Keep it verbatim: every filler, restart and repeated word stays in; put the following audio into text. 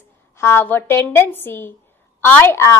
have a tendency. I